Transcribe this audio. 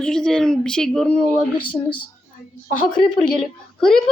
Özür dilerim, bir şey görmüyor olabilirsiniz. Aha, Creeper geliyor. Creeper.